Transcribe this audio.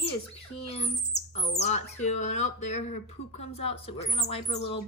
She is peeing a lot too, and up there her poop comes out, so we're gonna wipe her little